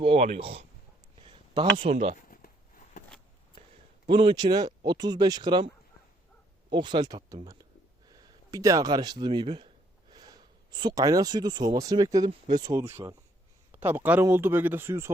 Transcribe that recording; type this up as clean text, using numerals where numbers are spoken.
Ovalıyor. Daha sonra bunun içine 35 gram oksalit attım ben. Bir daha karıştırdım iyi bir. Su kaynar suydu, soğumasını bekledim ve soğudu şu an. Tabi karın olduğu bölgede suyu.